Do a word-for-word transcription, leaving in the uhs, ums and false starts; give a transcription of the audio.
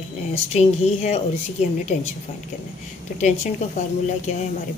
String ही है और इसी की हमने टेंशन फाइंड करना है। तो टेंशन का फार्मूला क्या है हमारे?